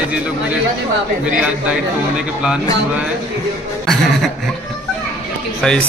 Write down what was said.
ये लोग मुझे मेरी आज डाइट तोड़ने के प्लान में पूरा है। सही।